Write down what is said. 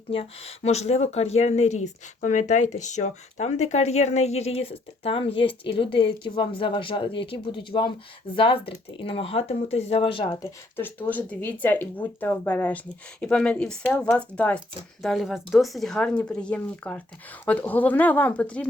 Можливо, кар'єрний ріст. Пам'ятайте, що там, де кар'єрний ріст, там є і люди, які вам заважають, які будуть вам заздрити і намагатимутесь заважати. Тож теж дивіться і будьте обережні. І все у вас вдасться. Далі у вас досить гарні, приємні карти. От головне, вам потрібно.